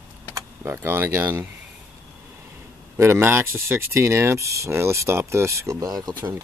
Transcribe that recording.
Back on again. We had a max of 16 amps. All right, let's stop this. Go back. I'll turn the